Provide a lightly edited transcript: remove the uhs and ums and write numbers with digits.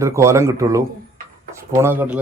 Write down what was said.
ഒരു കോലം കിട്ടുള്ളൂ. സ്പൂണൊക്കെ.